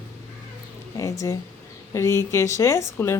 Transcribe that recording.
এই যে রিক এসে স্কুলের।